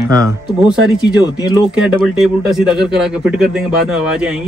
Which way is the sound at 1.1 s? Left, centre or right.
Centre.